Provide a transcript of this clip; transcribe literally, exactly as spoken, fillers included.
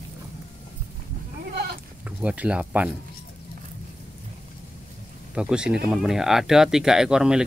dua puluh delapan. Bagus ini teman-teman ya. Ada tiga ekor milik.